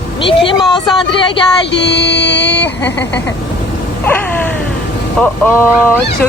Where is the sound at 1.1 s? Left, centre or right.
Centre.